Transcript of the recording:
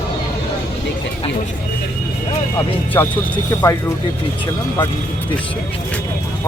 দেখলেন কি হয়েছে? আমি চাঁচল থেকে বাই রোডে ফিরছিলাম বাড়ির উদ্দেশ্যে।